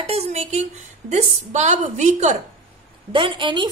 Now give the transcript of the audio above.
That is making this barb weaker than any.